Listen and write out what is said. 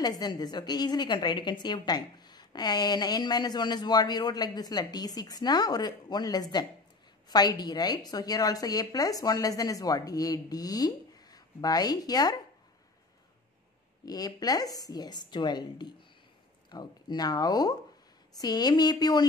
Less than this. Okay, easily can write. You can save time. N minus 1 is what we wrote like this, like T6 na or 1 less than 5D, right? So here also A plus 1 less than is what? AD by here A plus, yes, 12D. Okay, now same AP only.